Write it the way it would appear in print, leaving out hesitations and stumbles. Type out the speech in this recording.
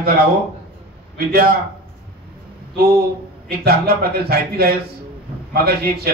राहो. विद्या, तू एक चांगल्या प्रकारे साहित्यिक आहेस. मगाशी एक.